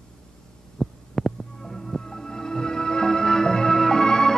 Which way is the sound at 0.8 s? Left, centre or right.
Centre.